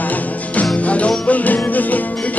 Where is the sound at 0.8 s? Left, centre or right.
Left.